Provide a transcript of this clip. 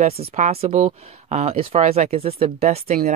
Best as possible. As far as like, is this the best thing that